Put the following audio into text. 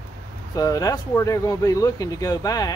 So that's where they're going to be looking to go back.